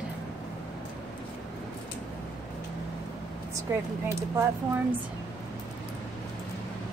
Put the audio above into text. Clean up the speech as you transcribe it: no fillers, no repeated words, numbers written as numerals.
Scrape and paint the platforms.